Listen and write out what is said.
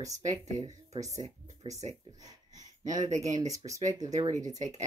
Perspective. Now that they gain this perspective, they're ready to take